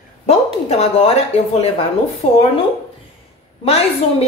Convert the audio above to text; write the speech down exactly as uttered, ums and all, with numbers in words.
Bom, então agora eu vou levar no forno mais ou menos.